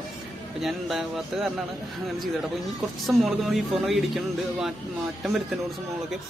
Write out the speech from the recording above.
അപ്പോൾ ഞാൻ ഉണ്ടാവാത്ത കാരണമാണ് അങ്ങനെ ചെയ്തത്. അപ്പോൾ ഇനി കുറച്ച് സംഭവങ്ങളൊക്കെ നമ്മൾ V4 മേടിക്കുന്നുണ്ട്, മാറ്റം വരുത്തേണ്ട കുറച്ച് സംഭവങ്ങളൊക്കെ.